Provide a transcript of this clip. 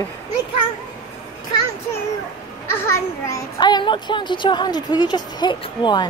We count to 100. I am not counting to 100. Will you just pick one?